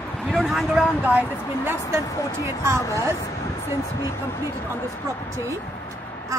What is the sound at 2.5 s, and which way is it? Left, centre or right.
Speech, right.